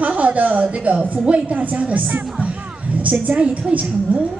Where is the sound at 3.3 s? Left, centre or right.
Right.